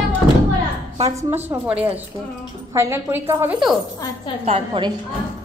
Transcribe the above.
5 মাস পরে আসবে, ফাইনাল পরীক্ষা হবে তো, তারপরে।